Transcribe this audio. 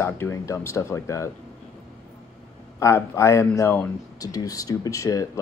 Stop doing dumb stuff like that. I am known to do stupid shit.